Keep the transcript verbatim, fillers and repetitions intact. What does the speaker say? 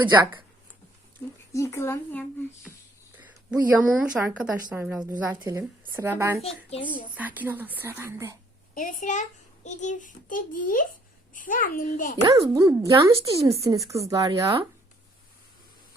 Yıkılacak. Yıkılan yanar. Bu yamulmuş arkadaşlar, biraz düzeltelim. Sıra ben. Tek görmüyor. Sakin olun, sıra bende. Evet, sıra Elif'te değil, sıra annemde. Yalnız bunu yanlış dizmişsiniz kızlar ya.